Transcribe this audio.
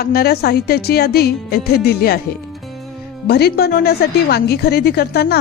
लागणाऱ्या साहित्याची यादी येथे दिली आहे. भरीत बनवण्यासाठी वांगी खरेदी करताना.